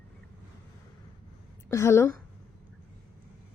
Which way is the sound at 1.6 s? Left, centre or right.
Centre.